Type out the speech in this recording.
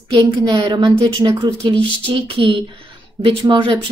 Piękne, romantyczne, krótkie liściki, być może